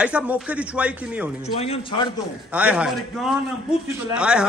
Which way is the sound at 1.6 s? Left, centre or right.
Left.